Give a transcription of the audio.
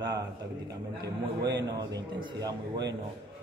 Tácticamente muy bueno, de intensidad muy bueno.